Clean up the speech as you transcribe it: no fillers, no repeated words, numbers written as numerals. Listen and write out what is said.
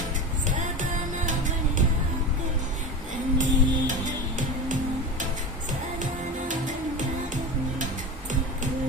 (no speech)